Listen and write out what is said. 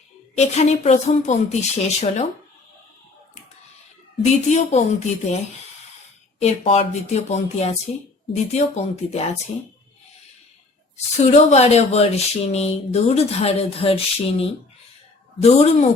এখানে প্রথম পংক্তি শেষ হলো। দ্বিতীয় পংক্তিতে, এরপর দ্বিতীয় পংক্তি আছে। দ্বিতীয় পংক্তিতে আছে সুরবর বর্ষিণী দুর্ধর ধর্ষিণী দুর্মুখ।